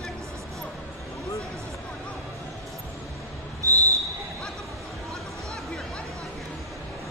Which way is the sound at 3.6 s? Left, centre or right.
Right.